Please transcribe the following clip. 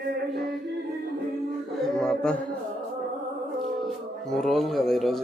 మొత్తం 3 రోజులు కదా ఈరోజు.